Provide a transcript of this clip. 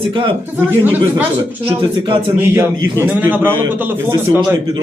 ТЦК воєнні визначили, що ТЦК це не є їхній Вони мене набрали по телефону, сказали, ЗСУшний підрозділ.